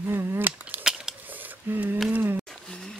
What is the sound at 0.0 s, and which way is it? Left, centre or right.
Cap gun, right.